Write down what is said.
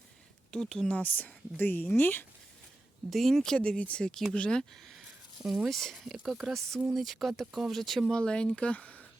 Тут у нас дині. Диньки, дивіться, які вже. Ось, яка красунечка, така вже чималенька.